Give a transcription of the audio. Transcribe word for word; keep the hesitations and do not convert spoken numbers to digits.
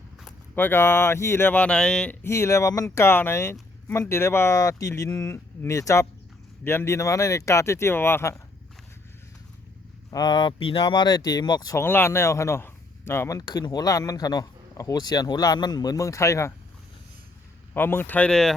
ก็ก็ฮี่เลยว่าไหนฮี่เลยว่ามันกาไหนมันติเลยว่าตีลินเนจับ เดียนดินมาในกาที่ที่ว่าค่ะ อ่าปีหน้ามาได้ตีหมอกสองล้านแนวค่ะเนาะอ่ามันขึ้นหัวล้านมันค่ะเนาะหัวเสียนหัวล้านมันเหมือนเมืองไทยค่ะ เพราะเมืองไทยได้